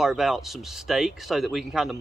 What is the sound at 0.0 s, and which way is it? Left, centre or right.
Speech, centre.